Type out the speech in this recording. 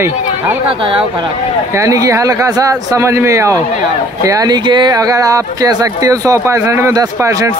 हल्का सा आओ फर्क, यानी कि हल्का सा समझ में आओ, यानी कि अगर आप कह सकते हो 100% में 10%।